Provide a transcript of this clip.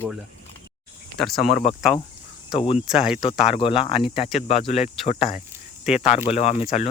गोला. तर समोर बघताव तो उंच आहे तो तारगोला आणि त्याच्याच बाजूला एक छोटा आहे, ते तारगोला आम्ही चाललो.